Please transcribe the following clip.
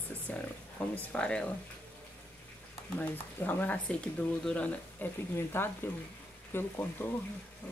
Nossa senhora, como esfarela. Mas eu já sei que do Ludurana é pigmentado pelo contorno.